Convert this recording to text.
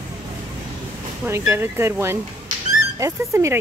Want to get a good one. Este se mira.